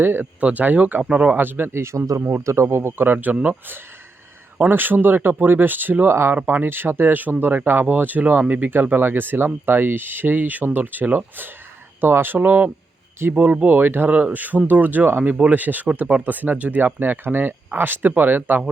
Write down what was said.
তো যাই হোক, আপনারাও আসবেন এই সুন্দর মুহূর্তটা উপভোগ করার জন্য। অনেক সুন্দর একটা পরিবেশ ছিল আর পানির সাথে সুন্দর একটা আবহাওয়া ছিল। আমি বিকালবেলা গেছিলাম, তাই সেই সুন্দর ছিল। তো আসলে কি বলবো, এটার সৌন্দর্য আমি বলে শেষ করতে পারতেছি না। যদি আপনি এখানে আসতে পারেন তাহলে।